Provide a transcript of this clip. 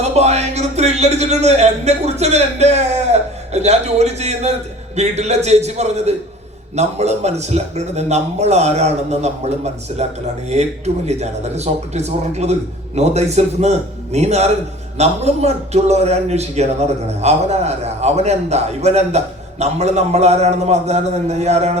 ഭയങ്കര ത്രില്ലടിച്ചിട്ടുണ്ട്. എന്നെ കുറിച്ചാണ് ഞാൻ ജോലി ചെയ്യുന്ന വീട്ടിലെ ചേച്ചി പറഞ്ഞത്. നമ്മൾ മനസ്സിലാക്കേണ്ടത് നമ്മൾ ആരാണെന്ന് നമ്മൾ മനസ്സിലാക്കലാണ് ഏറ്റവും വലിയ ജ്ഞാനം. അതല്ലേ സോക്രട്ടീസ് പറഞ്ഞിട്ടുള്ളത്, നോ ദൈസെൽഫ് എന്ന്. നീ ആര്? നമ്മൾ മറ്റുള്ളവരെ അന്വേഷിക്കാനാണ് നടക്കണേ. അവനാരാ, അവനെന്താ, ഇവനെന്താ. നമ്മൾ ആരാണെന്ന് മാത്രമാണ്, നീ ആരാണെന്ന്.